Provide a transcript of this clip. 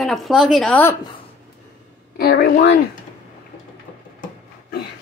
I'm going to plug it up, everyone.